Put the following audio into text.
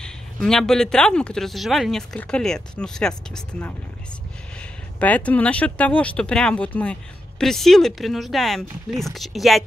У меня были травмы, которые заживали несколько лет. Ну, связки восстанавливались. Поэтому насчет того, что прям вот мы силой принуждаем Лиск, я